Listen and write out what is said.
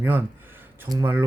정말로.